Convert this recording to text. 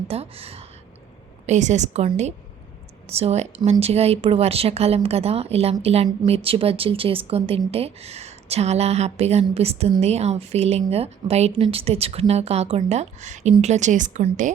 వేసేసుకోండి. సో మంచిగా ఇప్పుడు వర్షాకాలం కదా, ఇలాంటి మిర్చి బజ్జీలు చేసుకొని తింటే చాలా హ్యాపీగా అనిపిస్తుంది ఆ ఫీలింగ్. బయట నుంచి తెచ్చుకున్నవి కాకుండా ఇంట్లో చేసుకుంటే.